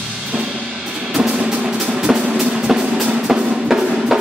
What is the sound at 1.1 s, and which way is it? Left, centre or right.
Music, centre.